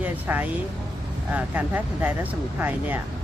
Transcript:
จะใช้ การแพทย์แผนไทยและสมุนไพรเนี่ย